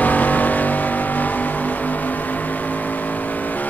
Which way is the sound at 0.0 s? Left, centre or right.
Left.